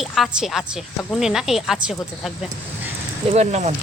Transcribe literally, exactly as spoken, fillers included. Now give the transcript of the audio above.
আছে আছে আগুনে না, এই আছে হতে থাকবে। এবার নামান।